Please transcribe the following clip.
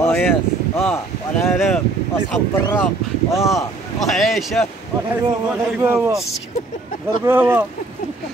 Yes. والعالم أصحاب برا. عيشه. غرباوه غرباوه غرباوه.